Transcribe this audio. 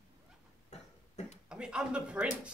I mean, I'm the prince.